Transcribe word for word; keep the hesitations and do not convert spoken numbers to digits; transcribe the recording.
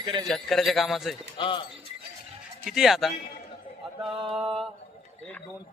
शेतकऱ्याच्या कामाचं आहे. किती आहे आता? आता एक दोन.